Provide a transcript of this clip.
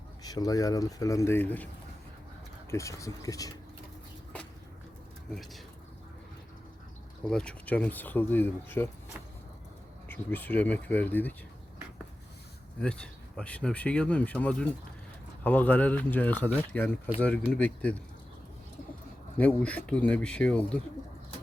İnşallah yaralı falan değildir. Geç kızım geç. Evet. Valla çok canım sıkıldıydı bu kuşa. Çünkü bir sürü emek verdiydik. Evet. Başına bir şey gelmemiş ama dün hava kararıncaya kadar, yani pazar günü bekledim. Ne uçtu ne bir şey oldu.